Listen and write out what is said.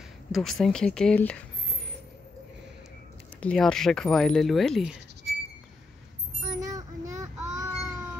Դուրս ենք եկել լիարժեք վայելելու էլի։